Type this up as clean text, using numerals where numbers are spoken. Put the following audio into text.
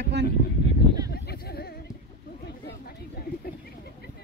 One.